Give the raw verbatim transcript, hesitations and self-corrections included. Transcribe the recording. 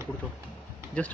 கொடுத்தோம். ஜஸ்ட்.